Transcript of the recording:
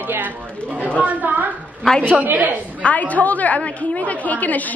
Yeah. I told her, I'm like, can you make a cake in the